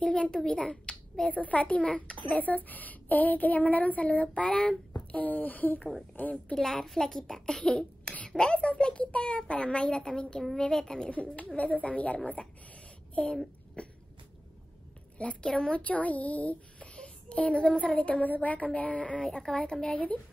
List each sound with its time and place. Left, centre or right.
0.0 s a child's voice: centre
1.3 s a child's voice: left
4.5 s a child's voice: centre
4.9 s a child's voice: left
6.5 s a child's voice: centre
11.5 s a child's voice: left
13.8 s cough: left
15.4 s speech: centre